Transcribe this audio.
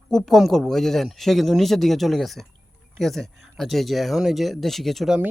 খুব কম করবো। এই যে দেন সে কিন্তু নিচের দিকে চলে গেছে, ঠিক আছে। আচ্ছা, এই যে এখন এই যে দেশি কেঁচোটা আমি।